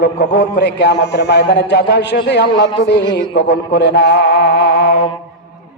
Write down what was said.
কবুল করে কিয়ামতের ময়দানে জাযা হিসেবে আল্লাহ তুমি কবুল করে নাও।